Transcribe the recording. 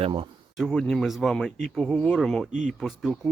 Сьогодні ми з вами і поговоримо, і поспілкуємося.